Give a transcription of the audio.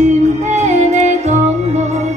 边的公路。